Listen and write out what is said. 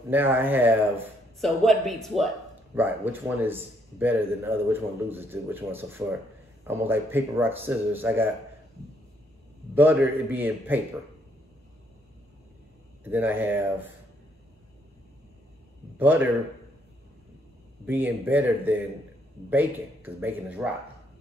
Now I have. So what beats what? Right. Which one is better than the other? Which one loses to which one so far? Almost like paper, rock, scissors. I got butter being paper. And then I have butter being better than bacon, because bacon is rock.